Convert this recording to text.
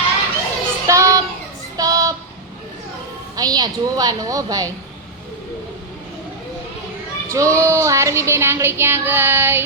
Stop, stop. અહીંયા જોવાનું હો ભાઈ. જો, હારવી બેન આંગળી ક્યાં ગઈ?